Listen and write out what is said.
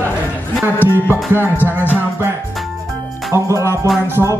Dipegang, jangan sampai onggok laporan.